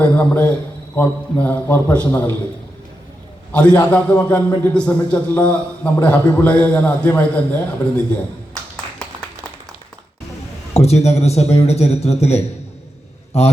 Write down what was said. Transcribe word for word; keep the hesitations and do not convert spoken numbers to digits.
നമ്മുടെ കോർപ്പറേഷൻ നഗറിൽ അത് യാഥാർത്ഥ്യമാക്കാൻ വേണ്ടിയിട്ട് ശ്രമിച്ചിട്ടുള്ള നമ്മുടെ ഹബീബുള്ളയെ ഞാൻ ആദ്യമായി തന്നെ അഭിനന്ദിക്കുകയാണ്. കൊച്ചി നഗരസഭയുടെ ചരിത്രത്തിലെ.